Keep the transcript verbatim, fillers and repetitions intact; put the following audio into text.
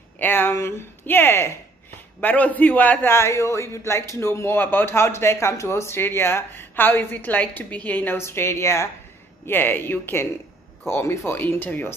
Um, yeah. Barothi wa Thayu, if you'd like to know more about how did I come to Australia, how is it like to be here in Australia, yeah, you can call me for interview.